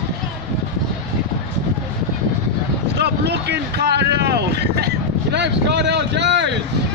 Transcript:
Stop looking, Cardell! Your name's Cardell Jones!